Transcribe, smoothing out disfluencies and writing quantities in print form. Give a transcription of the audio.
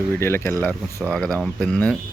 വീഡിയോയിലേക്ക് എല്ലാവർക്കും സ്വാഗതം. അപ്പം ഇന്ന്